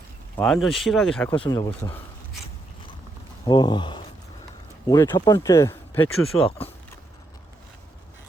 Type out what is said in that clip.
완전 실하게 잘 컸습니다 벌써. 올해 첫 번째 배추 수확.